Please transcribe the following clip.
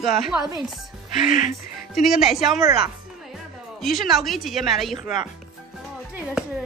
个我没吃，就那个奶香味儿了。吃没了都。于是呢，我给姐姐买了一盒。哦，这个是。